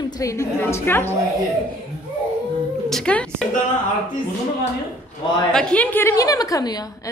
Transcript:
Training'de çıkar. Çıkar. Artist. Bunu mu kanıyor? Vay. Bakayım, Kerim yine mi kanıyor?